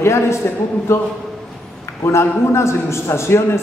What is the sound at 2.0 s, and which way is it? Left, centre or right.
A man's voice, left.